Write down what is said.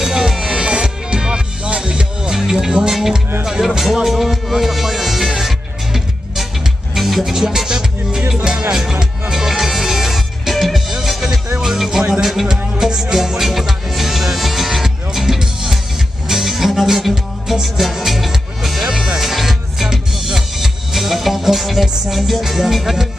Verdadeiro fundador do Rancho Apanhaninho. Tempo de pista, né, velho? Ele cantou muito isso. Mesmo que ele tenha uma ideia diferente, hoje não pode mudar nem se quiser. Entendeu? Muito tempo, velho. Quantos anos esse cara tá tocando? Muitos anos.